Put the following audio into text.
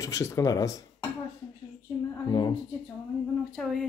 Wszystko naraz. No właśnie, się rzucimy, ale No. nie wiem, czy dzieciom, one nie będą chciały jeść.